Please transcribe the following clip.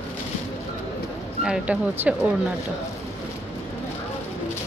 আর এটা হচ্ছে ওড়নাটা।